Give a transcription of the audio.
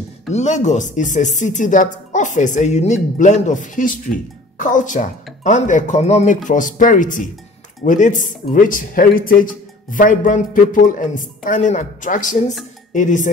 Lagos is a city that offers a unique blend of history, culture, and economic prosperity. With its rich heritage, vibrant people, and stunning attractions, it is a